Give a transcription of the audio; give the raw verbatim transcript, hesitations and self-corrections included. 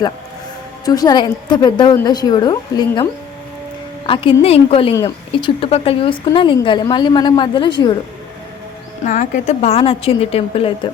ఇట్లా చూసినారా ఎంత పెద్దగా ఉందో శివుడు లింగం. ఆ కింద ఇంకో లింగం. ఈ చుట్టుపక్కల చూసుకున్న లింగాలే, మళ్ళీ మనకు మధ్యలో శివుడు. నాకైతే బాగా నచ్చింది టెంపుల్ అయితే.